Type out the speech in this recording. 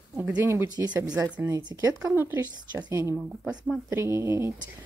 Где-нибудь есть обязательно этикетка внутри. Сейчас я не могу посмотреть.